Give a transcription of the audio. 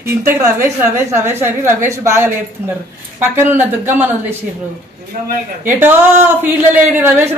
ఇంతకు రమేష్ రమేష్ రమేష్ అని రమేష్ బాగా లేపుతున్నారు. పక్కన ఉన్న దుర్గమ్మను వదిలేసిర్రు. ఎటో ఫీల్డ్ లేని రమేష్.